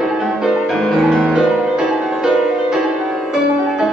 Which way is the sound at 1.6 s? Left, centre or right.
Centre.